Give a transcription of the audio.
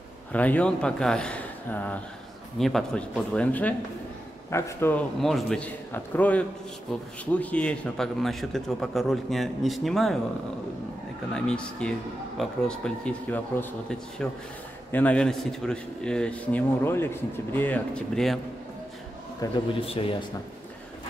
Район пока не подходит под ВНЖ, так что, может быть, откроют, слухи есть, но пока, насчет этого пока ролик не снимаю, экономические вопросы, политические вопросы, вот эти все. Я, наверное, в сентябре сниму ролик, в сентябре, октябре, когда будет все ясно.